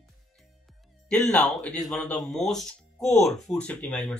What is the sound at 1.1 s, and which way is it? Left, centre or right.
Speech, centre.